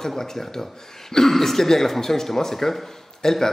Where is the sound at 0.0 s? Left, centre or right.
Centre.